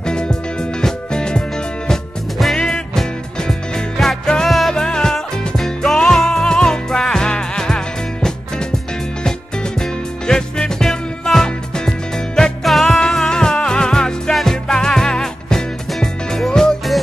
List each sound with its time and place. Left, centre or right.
0.0 s music: centre
2.5 s music: centre
9.8 s music: centre
12.6 s music: centre